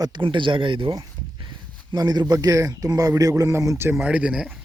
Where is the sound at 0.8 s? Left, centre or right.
Right.